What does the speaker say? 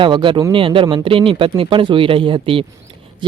વગર રૂમની અંદર મંત્રીની પત્ની પણ સૂઈ રહી હતી.